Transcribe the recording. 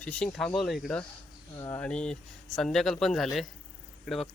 Fishing थांबवलं इकडं आणि संध्याकाळ पण झाले इकडे. बघ.